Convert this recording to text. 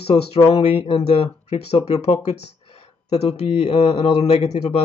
So strongly and rips up your pockets. That would be another negative about.